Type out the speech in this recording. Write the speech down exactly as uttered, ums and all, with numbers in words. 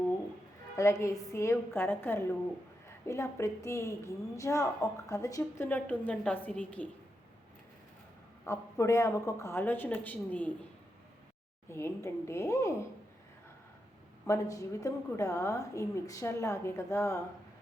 అలాగే సేవ్ కరకరలు, ఇలా ప్రతి గింజ ఒక కథ చెప్తున్నట్టుందంట ఆ సిరికి. అప్పుడే ఆమెకు ఒక ఆలోచన వచ్చింది. ఏంటంటే, మన జీవితం కూడా ఈ మిక్చర్ లాగే కదా.